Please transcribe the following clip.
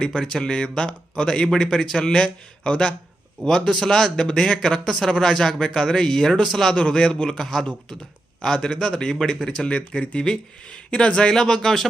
ಪರಿಚಲನೆಯಿಂದ, ಹೌದಾ? ಇಮ್ಮಡಿ ಪರಿಚಲನೆ, ಹೌದಾ? ಒಂದು ಸಲ ನಮ್ಮ ದೇಹಕ್ಕೆ ರಕ್ತ ಸರಬರಾಜು ಆಗಬೇಕಾದ್ರೆ ಎರಡು ಸಲ ಅದು ಹೃದಯದ ಮೂಲಕ ಹಾದು ಹೋಗ್ತದೆ. ಆದ್ದರಿಂದ ಅದನ್ನು ಇಮ್ಮಡಿ ಪರಿಚಲನೆ ಅಂತ ಕರಿತೀವಿ. ಇನ್ನು ಝೈಲಮ್ ಅಂಗಾಂಶ.